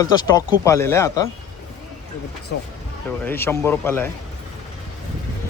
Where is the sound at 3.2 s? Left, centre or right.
Centre.